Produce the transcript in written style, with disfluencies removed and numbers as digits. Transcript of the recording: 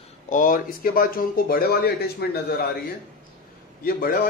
और इसके बाद जो हमको बड़े वाली अटैचमेंट नजर आ रही है, ये बड़े वाली।